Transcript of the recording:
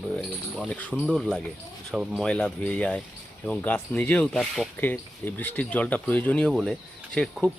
অনেক সুন্দর লাগে, সব ময়লা ধুয়ে যায় এবং গাছ নিজেও তার পক্ষে এই বৃষ্টির জলটা প্রয়োজনীয় বলে সে খুব।